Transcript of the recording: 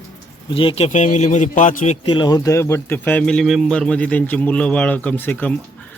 म्हणजे एका फॅमिलीमध्ये पाच व्यक्तीला होतं आहे, बट ते फॅमिली मेंबरमध्ये त्यांची मुलं बाळं कमसे कम.